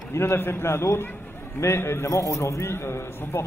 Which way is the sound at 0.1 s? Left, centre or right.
Left.